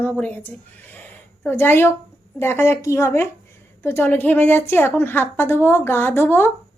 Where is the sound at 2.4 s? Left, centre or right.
Left.